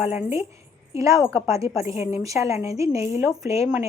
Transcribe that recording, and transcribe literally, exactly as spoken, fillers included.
ఇలా ఒక పది పదిహేను నిమిషాలు అనేది నెయ్యిలో ఫ్లేమ్ అనేది.